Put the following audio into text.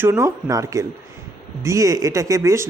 কুচনো নারকেল দিয়ে এটাকে বেশ।